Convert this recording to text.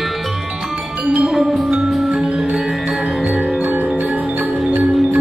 (no speech)